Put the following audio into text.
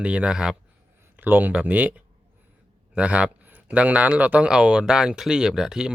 นี้นะครับ ลงแบบนี้ นะครับ ดังนั้นเราต้องเอาด้านคลีบเนี่ยที่